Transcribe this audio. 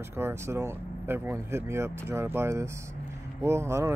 Car, so don't everyone hit me up to try to buy this. Well, I don't.